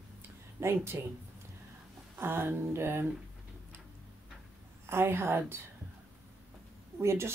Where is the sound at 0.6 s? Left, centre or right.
Right.